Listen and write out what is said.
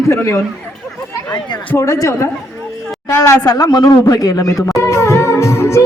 फिरून येऊन थोडंच जेवता, कंटाळला असाल ना, म्हणून उभं केलं मी तुम्हाला.